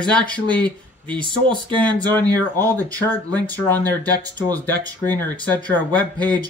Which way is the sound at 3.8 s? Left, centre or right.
Centre.